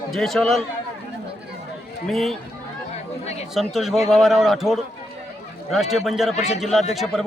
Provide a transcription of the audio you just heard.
जय सेवालाल. मी संतोष भाऊ बाबाराव राठोड, राष्ट्रीय बंजारा परिषद जिल्हाध्यक्ष, परभणी.